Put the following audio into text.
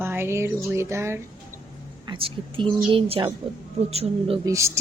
বাইরের ওয়েদার আজকে 3 দিন যাবৎ প্রচণ্ড বৃষ্টি।